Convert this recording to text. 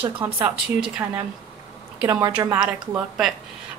The clumps out too to kind of get a more dramatic look, but